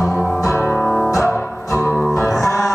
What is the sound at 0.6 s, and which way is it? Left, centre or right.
Music, centre.